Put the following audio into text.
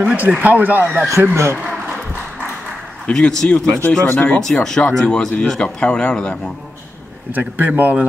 Literally powers out of that pin though. If you could see Utham's face right now, you'd see how shocked he was that he just got powered out of that one. And take a bit more than